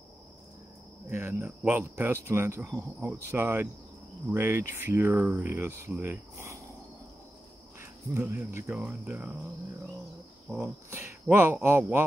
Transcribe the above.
And while the pestilence outside raged furiously, millions going down, you know. Well,